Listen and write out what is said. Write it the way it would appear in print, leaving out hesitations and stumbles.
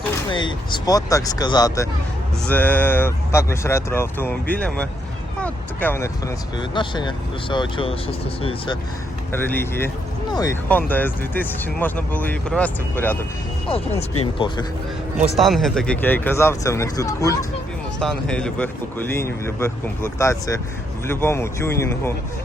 Наступний спот, так сказати, з також ретро-автомобілями. От таке в них, в принципі, відношення до всього, що стосується релігії. Ну і Honda S2000, можна було її привести в порядок, але в принципі їм пофіг. Мустанги, так як я і казав, це в них тут культ. І мустанги любих поколінь, в любих комплектаціях, в любому тюнінгу.